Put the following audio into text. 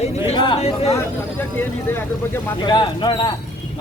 Subject ಏನಿದೆ ಅದ್ರ ಬಗ್ಗೆ ಈಗ ಮಾತಾಡಿ. ನೋಡೋಣ.